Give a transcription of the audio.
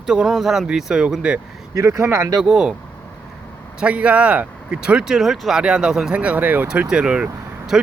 적으로 하는 사람들이 있어요. 근데 이렇게 하면 안 되고 자기가 그 절제를 할 줄 알아야 한다고 저는 생각을 해요. 절제를.